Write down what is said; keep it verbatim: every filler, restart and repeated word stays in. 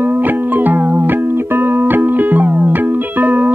(no speech)